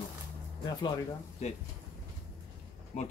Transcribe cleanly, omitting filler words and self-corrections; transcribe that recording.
Della Florida? Sì. Molto.